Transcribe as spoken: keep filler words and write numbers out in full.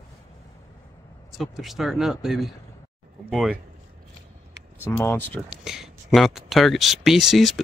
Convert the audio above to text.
Let's hope they're starting up, baby. Oh boy, it's a monster. Not the target species, but